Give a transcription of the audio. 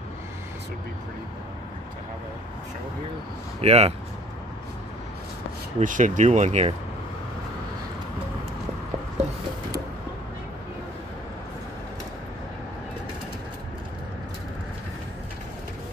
This would be pretty baller to have a show here. Yeah. We should do one here.